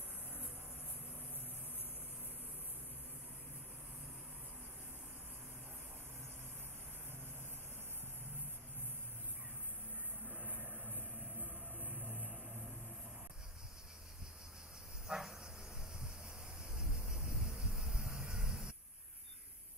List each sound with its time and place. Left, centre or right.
10.2 s vehicle: right
12.0 s vehicle: right
15.0 s cricket: centre
16.6 s thunder: right
17.3 s a sound: centre